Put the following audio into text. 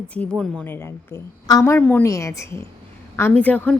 জীবন মনে রাখবে। আমার মনে আছে, আমি যখন